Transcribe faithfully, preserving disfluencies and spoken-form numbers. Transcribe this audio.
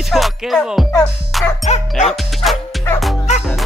Joaquin. Nee.